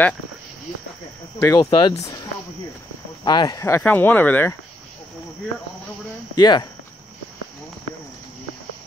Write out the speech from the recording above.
That big old thuds. Over here. I found one over there. Over here, all the way over there? Yeah.